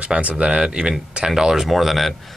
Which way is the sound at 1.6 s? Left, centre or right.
Centre.